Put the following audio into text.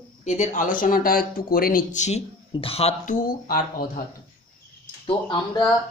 এদের আলোচনাটা একটু করে নিচ্ছি, ধাতু আর অধাতু। তো আমরা